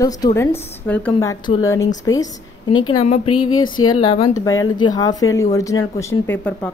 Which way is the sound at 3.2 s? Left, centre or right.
Left.